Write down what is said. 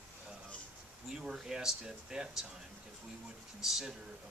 We were asked at that time if we would consider a